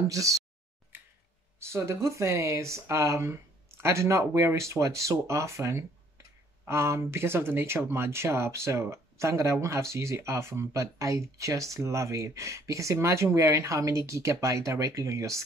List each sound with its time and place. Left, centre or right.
1.6 s speech: right